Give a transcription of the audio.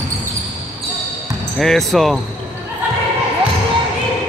Eso.